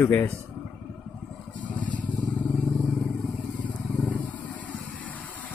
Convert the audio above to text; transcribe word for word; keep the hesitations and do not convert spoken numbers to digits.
Guys.